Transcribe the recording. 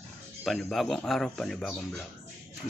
Panibagong araw, panibagong vlog.